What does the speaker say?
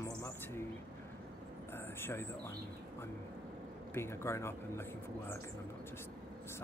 What I'm up to, show that I'm being a grown-up and looking for work, and I'm not just